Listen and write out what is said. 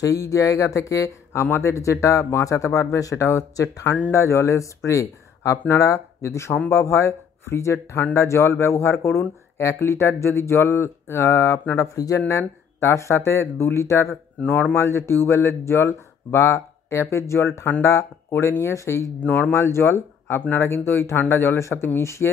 সেই জায়গা থেকে আমাদের যেটা বাঁচাতে পারবে সেটা হচ্ছে ঠান্ডা জলের স্প্রে। আপনারা যদি সম্ভব হয় ফ্রিজের ঠান্ডা জল ব্যবহার করুন। 1 লিটার যদি জল আপনারা ফ্রিজের নেন, তার সাথে 2 লিটার নর্মাল যে টিউবওয়েলের জল বা ট্যাপের জল ঠান্ডা করে নিয়ে সেই নর্মাল জল আপনারা কিন্তু ওই ঠান্ডা জলের সাথে মিশিয়ে।